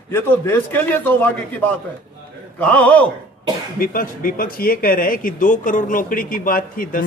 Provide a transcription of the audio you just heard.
ये तो देश के लिए सौभाग्य की बात है। कहाँ हो? विपक्ष ये कह रहा है कि 2 करोड़ नौकरी की बात थी, 10।